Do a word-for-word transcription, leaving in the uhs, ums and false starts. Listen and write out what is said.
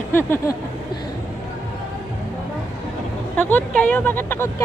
Takot kayo? Bakit takot kayo?